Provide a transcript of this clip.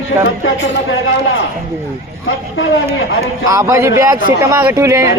Abaji bag seat मागे ठेवली.